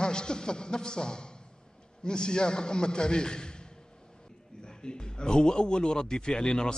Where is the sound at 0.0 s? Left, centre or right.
Left.